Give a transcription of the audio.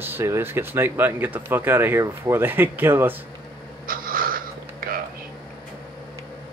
See, let's get Snakebite and get the fuck out of here before they kill us. Gosh.